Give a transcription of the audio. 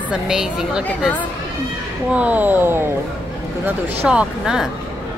It's amazing. Look at this. Whoa. Tus no tus shark na.